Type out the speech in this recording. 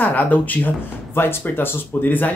Sarada Uchiha vai despertar seus poderes.